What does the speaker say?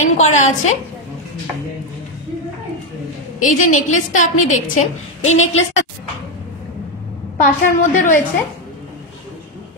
করা আছে। এই যে নেকলেসটা আপনি দেখছেন, এই নেকলেসটা পাশার মধ্যে রয়েছে।